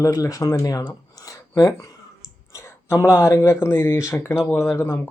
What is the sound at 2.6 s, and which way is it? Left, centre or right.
Speech, left.